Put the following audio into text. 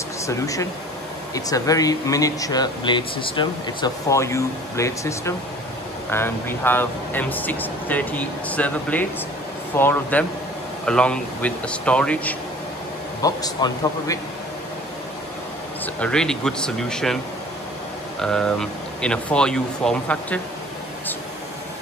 Solution. It's a very miniature blade system. It's a 4U blade system, and we have M630 server blades, 4 of them, along with a storage box on top of it. It's a really good solution in a 4U form factor.